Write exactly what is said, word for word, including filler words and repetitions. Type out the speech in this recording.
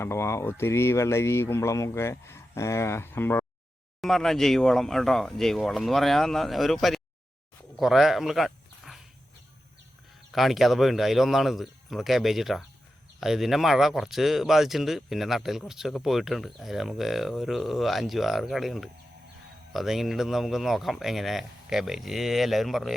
കണ്ടോ, ഒത്തിരി വെള്ളരി കുമ്പളമൊക്കെ നമ്മൾ പറഞ്ഞാൽ ജൈവവളം കേട്ടോ. ജൈവവളം എന്ന് പറഞ്ഞാൽ ഒരു പരി കുറേ നമ്മൾ കാണിക്കാതെ പോയിട്ടുണ്ട്. അതിലൊന്നാണിത് നമ്മുടെ കാബേജ് ഇട്ടാ. അത് ഇതിന്റെ മഴ കുറച്ച് ബാധിച്ചിട്ടുണ്ട്. പിന്നെ നട്ടതിൽ കുറച്ചൊക്കെ പോയിട്ടുണ്ട്. അതിൽ നമുക്ക് ഒരു അഞ്ച് ആറ് കടയുണ്ട്. അപ്പോൾ അതെങ്ങനെയുണ്ടെന്ന് നമുക്ക് നോക്കാം. എങ്ങനെ കാബേജ് എല്ലാവരും പറഞ്ഞു.